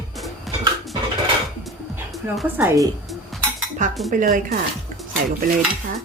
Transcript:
เราก็ใส่ ผักลงไปเลยค่ะ ใส่ลงไปเลยนะคะ